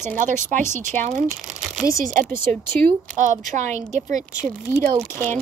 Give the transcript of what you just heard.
It's another spicy challenge. This is episode 2 of trying different Chivito